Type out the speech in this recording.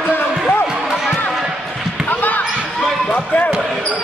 Drop down.